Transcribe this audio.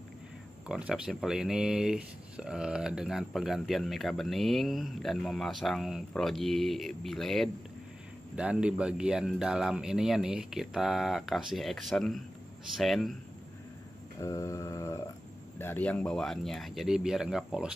Konsep simpel ini dengan penggantian mika bening dan memasang proji biled, dan di bagian dalam ininya nih kita kasih action sand dari yang bawaannya, jadi biar enggak polos.